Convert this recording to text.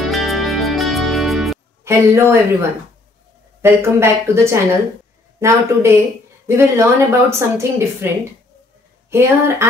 Hello everyone, welcome back to the channel. Now today we will learn about something different. Here